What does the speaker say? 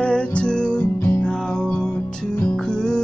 Yetu na utukufu.